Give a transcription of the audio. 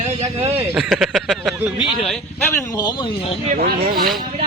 ยังเอ้ย หึงพี่เฉยไม่เป็นหึงผมหึงผม เฮ้ยเฮ้ยเฮ้ย